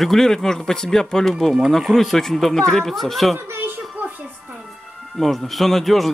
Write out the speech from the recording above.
Регулировать можно под себя по-любому. Она крутится, очень удобно крепится. Все. Сюда еще кофе ставить. Можно. Все надежно.